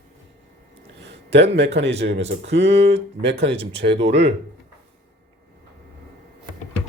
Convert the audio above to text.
That mechanism에서 그 메커니즘 제도를.